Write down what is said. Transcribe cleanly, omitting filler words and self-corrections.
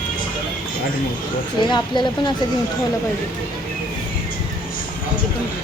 हे आपल्याला पण असं घेऊन ठेवलं पाहिजे. कधी पण.